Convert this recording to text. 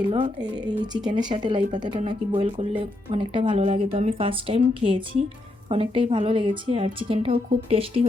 এই চিকেনের সাথে লাই পাতাটা নাকি বয়েল করলে অনেকটা ভালো লাগে। তো আমি ফার্স্ট টাইম খেয়েছি, অনেকটাই ভালো লেগেছে। আর চিকেনটাও খুব টেস্টি।